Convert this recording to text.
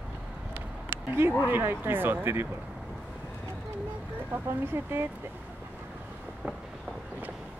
大きいゴリラいたよ。座ってるよ、ほら。パパ見せてって。